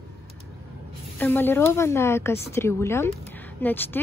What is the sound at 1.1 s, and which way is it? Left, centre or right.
A woman's voice, centre.